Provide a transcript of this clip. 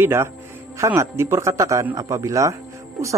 Hangat diperkatakan apabila usaha.